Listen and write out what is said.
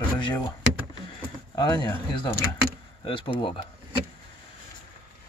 Wzięło. Ale nie, jest dobrze. To jest podłoga.